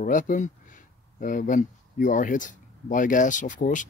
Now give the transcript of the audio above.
Weapon when you are hit by gas, of course.